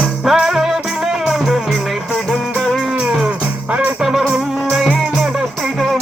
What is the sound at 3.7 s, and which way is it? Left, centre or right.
Music, right.